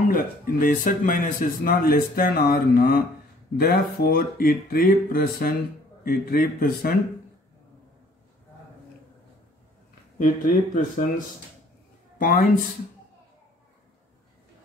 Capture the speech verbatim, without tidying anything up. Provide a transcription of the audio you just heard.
இந்த Z minus S not less than ஆர்னா, therefore it represent it represent it represents points.